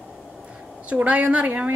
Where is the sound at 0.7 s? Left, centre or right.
Right.